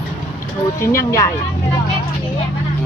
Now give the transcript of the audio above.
โหชิ้นยังใหญ่